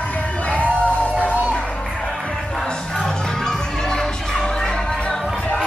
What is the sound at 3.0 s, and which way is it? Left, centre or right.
Music, centre.